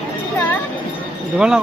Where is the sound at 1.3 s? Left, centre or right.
Centre.